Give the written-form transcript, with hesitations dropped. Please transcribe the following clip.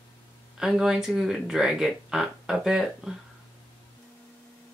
I'm going to drag it up a bit.